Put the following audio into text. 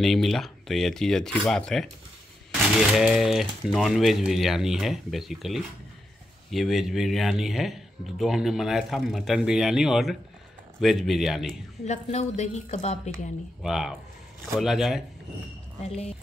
नहीं मिला, तो ये चीज़ अच्छी बात है। ये है नॉन वेज बिरयानी है बेसिकली, ये वेज बिरयानी है। तो दो हमने बनाया था, मटन बिरयानी और वेज बिरयानी। लखनऊ दही कबाब बिरयानी। वाह, खोला जाए पहले।